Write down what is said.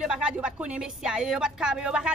Yo pa ka di yo pa t konnen mesye a, yo pa ka.